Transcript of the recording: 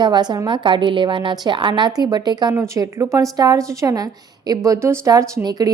વાસણમાં કાઢી લેવાના છે. આનાથી બટેકાનું જેટલું પણ સ્ટાર્ચ છે ને, એ બધું સ્ટાર્ચ નીકળી.